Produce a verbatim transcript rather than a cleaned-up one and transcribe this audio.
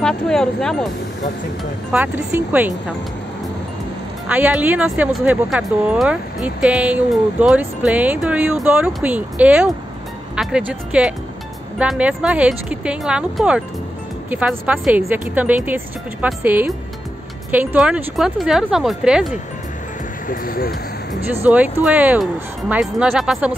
quatro euros, né, amor? quatro e cinquenta. quatro e cinquenta. Aí ali nós temos o rebocador e tem o Douro Splendor e o Douro Queen. Eu acredito que é da mesma rede que tem lá no Porto, que faz os passeios. E aqui também tem esse tipo de passeio, que é em torno de quantos euros, amor? treze? dezoito. dezoito euros. Mas nós já passamos